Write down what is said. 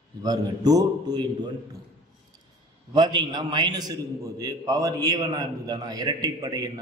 இது பாருங்கள், 2 2 into 1 2. பார்த்தீங்கன்னா மைனஸ் இருக்கும்போது பவர் ஈவனாக இருந்ததுன்னா, இரட்டைப்படை.